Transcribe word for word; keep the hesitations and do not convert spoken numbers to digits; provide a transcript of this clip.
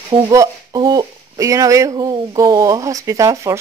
Who go who you know who go hospital for?